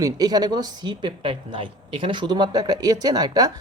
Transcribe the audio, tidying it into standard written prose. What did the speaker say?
এখানে কোনো C peptide নাই, এখানে শুধুমাত্র একটা এ চেন আর একটা